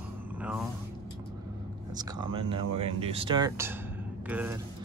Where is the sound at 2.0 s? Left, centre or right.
Centre.